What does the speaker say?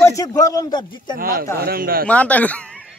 গরমটা দিতেন মাথা। মাথা।